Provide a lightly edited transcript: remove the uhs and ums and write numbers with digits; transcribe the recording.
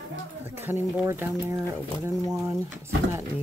A cutting board down there, a wooden one. Isn't that neat?